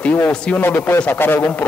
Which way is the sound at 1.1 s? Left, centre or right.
Left.